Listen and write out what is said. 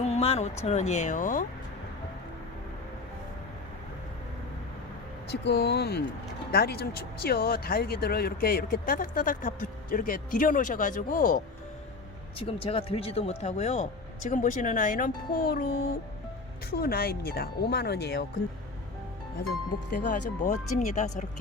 65,000원이에요. 지금 날이 좀 춥지요. 다육이들을 이렇게 따닥따닥 다 이렇게 들여 놓으셔가지고 지금 제가 들지도 못하고요. 지금 보시는 아이는 포루투나입니다. 5만원이에요. 아주 목대가 아주 멋집니다. 저렇게.